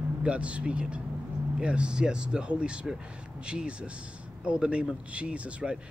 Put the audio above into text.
God, speak it. Yes, yes, the Holy Spirit. Jesus. Oh, the name of Jesus, right?